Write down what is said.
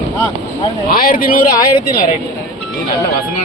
1100, 1100. Right. நீ நல்ல வசமான.